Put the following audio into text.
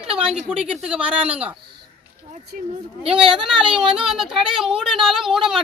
வாங்கி குடிக்கிறதுக்கு வரானுங்க. இவங்க எதனால இவங்க வந்து அந்த கடையை மூடுனாலும் மூட மாட்டாங்க.